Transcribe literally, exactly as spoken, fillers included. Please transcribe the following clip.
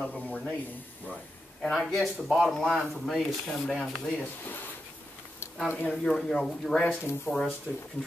Of them were needing. Right. And I guess the bottom line for me has come down to this. I mean, you're, you know, you're asking for us to contribute.